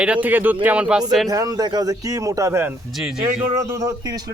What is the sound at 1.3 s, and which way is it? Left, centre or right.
A man's voice, right.